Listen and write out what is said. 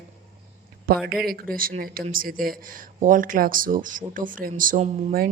Birthday decoration items ಇದೆ, wall clocks, photo frames,.